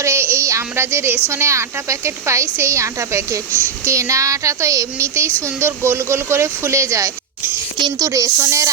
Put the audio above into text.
এই আমরা যে রেশনে আটা প্যাকেট পাই, সেই আটা প্যাকেট। কেনা আটা তো এমনিতেই সুন্দর গোল গোল করে ফুলে যায়, কিন্তু রেশনের।